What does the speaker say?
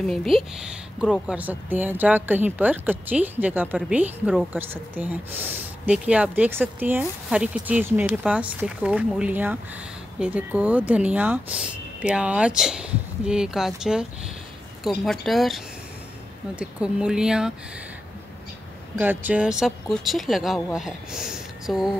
में भी ग्रो कर सकते हैं, या कहीं पर कच्ची जगह पर भी ग्रो कर सकते हैं। देखिए आप देख सकती हैं हर एक चीज़ मेरे पास। देखो मूलियाँ, ये देखो धनिया, प्याज, ये गाजर को मटर, देखो मूलियाँ, गाजर, सब कुछ लगा हुआ है। सो।